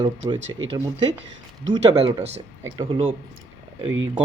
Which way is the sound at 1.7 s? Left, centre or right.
Right.